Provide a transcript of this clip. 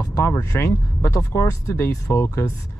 Of powertrain, but of course today's focus